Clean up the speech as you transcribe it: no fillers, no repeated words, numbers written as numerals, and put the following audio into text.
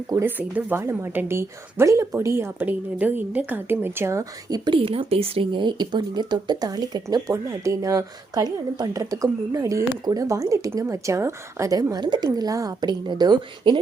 கூட சேர்ந்து வாழ மாட்டேன்டி, வெளியில போடி அப்படின்னது. என்ன கார்த்தி மச்சான் இப்படி எல்லாம் பேசுறீங்க? இப்போ நீங்க தொட்டு தாலி கட்டின பொண்ணாட்டினா கல்யாணம் பண்றதுக்கு முன்னாடியே கூட வாழ்ந்துட்டீங்க மச்சான், அதை மறந்துட்டீங்களா அப்படின்னதும் என்ன.